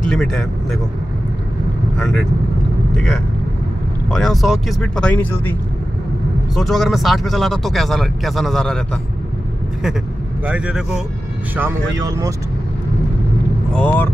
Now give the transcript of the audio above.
Limit है, देखो 100, ठीक है। और यहाँ 100 की स्पीड पता ही नहीं चलती। सोचो अगर मैं 60 पे चलाता तो कैसा नज़ारा रहता। गाइस ये देखो शाम हो गई ऑलमोस्ट, और।